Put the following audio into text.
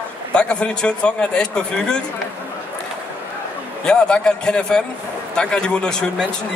Danke für den schönen Song, hat echt beflügelt. Ja, danke an KenFM, danke an die wunderschönen Menschen, die